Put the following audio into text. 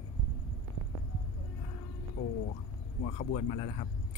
โอ้หัวขบวนมาแล้วนะครับ